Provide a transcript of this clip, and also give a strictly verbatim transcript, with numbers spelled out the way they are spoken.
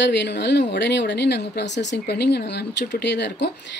வேணும்னாலும் நம்ம உடனே உடனே நாங்கள் ப்ராசஸிங் பண்ணி நாங்கள் அனுப்பிச்சி விட்டுட்டே தான் இருக்கோம்.